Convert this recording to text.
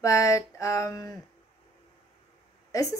But this is